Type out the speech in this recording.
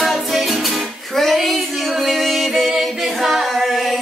Crazy, we leaving it behind.